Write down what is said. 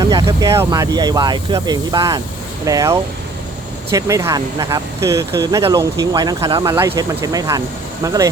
น้ำยาเคลือบแก้วมา DIY เคลือบเองที่บ้าน แล้ว เช็ดไม่ทันนะครับ คือน่าจะลงทิ้งไว้ทั้งคันแล้วมาไล่เช็ดมันเช็ดไม่ทัน มันก็เลย